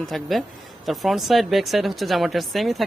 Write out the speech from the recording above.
থাকবে। তার front side back side হচ্ছে জামাটার সেমই।